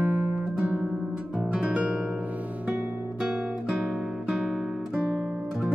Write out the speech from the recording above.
(no speech)